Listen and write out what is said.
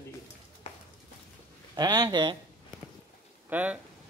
Kayak.